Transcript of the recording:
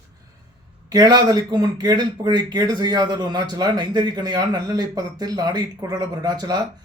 கேளாதளிக்கும் உன் கேடில் புகழை கேடு செய்யாதல் அருணாச்சலா. நைந்தழி கணையான் நல்லநிலை பதத்தில் நாடியிற்கொடலும் அருணாச்சலா.